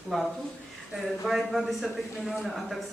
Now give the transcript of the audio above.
Плату 2,2 мільйони, а так.